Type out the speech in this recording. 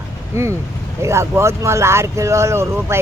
ఇక గోధుమలు 6 కిలోలు రూపాయి.